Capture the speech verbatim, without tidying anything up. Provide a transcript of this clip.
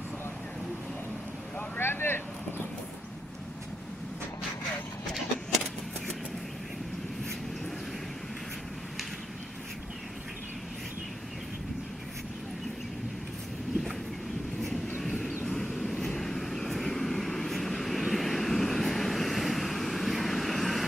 Oh, Brandon!